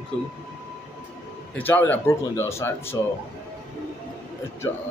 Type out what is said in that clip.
Cool. His job is at Brooklyn though, so.